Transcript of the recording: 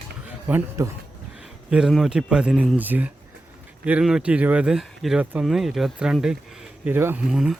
1 2 215, 220, 21, 22, 23.